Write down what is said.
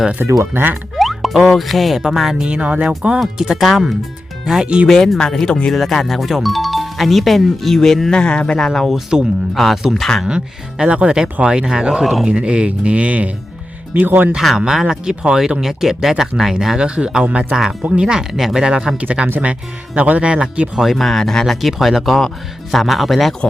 สะดวกนะฮะ โอเค ประมาณนี้เนาะแล้วก็กิจกรรมนะฮะอีเวนต์มากันที่ตรงนี้เลยละกันนะคุณผู้ชม อันนี้เป็นอีเวนต์นะฮะเวลาเราสุ่มถัง แล้วเราก็จะได้ point นะฮะก็คือตรงนี้นั่นเองนี่ มีคนถามว่า Lucky Point ตรงนี้เก็บได้จากไหนนะฮะก็คือเอามาจากพวกนี้แหละเนี่ยเวลาเราทำกิจกรรมใช่ไหมเราก็จะได้ Lucky Point มานะฮะ Lucky Point แล้วก็สามารถเอาไปแลกของ